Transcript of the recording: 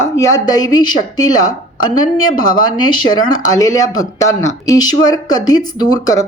या दैवी शक्तीला अनन्य भावाने शरण आलेल्या भक्तांना ईश्वर कधीच दूर करत.